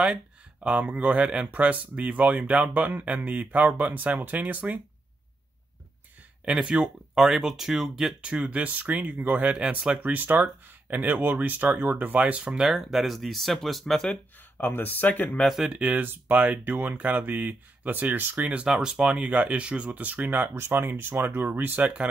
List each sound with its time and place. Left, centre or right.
0.0 s speech: centre
6.4 s speech: centre
8.4 s speech: right; by 14.1 s centre
14.8 s speech: left
15.4 s speech: centre
15.7 s speech: right
18.7 s speech: centre